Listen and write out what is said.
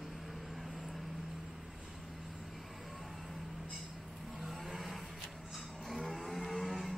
(no speech)